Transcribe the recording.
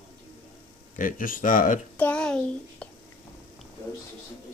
Okay, it just started. Date.